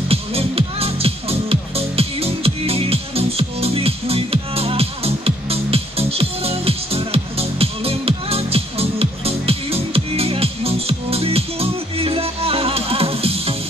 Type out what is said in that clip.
Ao lembrar de um amor que um dia não soube cuidar. Chorando estará ao lembrar de um amor que um dia não soube cuidar.